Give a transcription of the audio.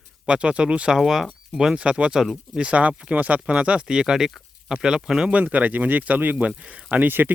पाचवा चालू, सहावा बंद, सातवा चालू, म्हणजे 6 किंवा 7 फणाचा असते. एकाड एक आपल्याला फणं बंद करायची, म्हणजे एक चालू एक बंद. आणि सेटिंग.